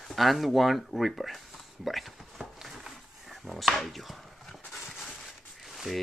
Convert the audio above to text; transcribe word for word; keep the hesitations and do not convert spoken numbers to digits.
And One Reaper. Bueno, vamos a ello. Eh,